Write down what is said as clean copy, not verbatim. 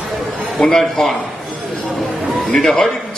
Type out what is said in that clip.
Und ein Horn. Und in der heutigen